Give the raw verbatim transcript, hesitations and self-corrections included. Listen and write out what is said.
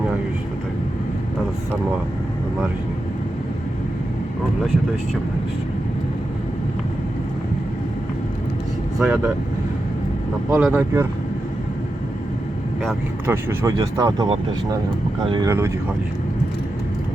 Już tutaj zaraz samo zamarznie. No, w lesie to jest ciemno jeszcze. Zajadę na pole najpierw. Jak ktoś już będzie stał, to wam też nagram, pokażę, ile ludzi chodzi.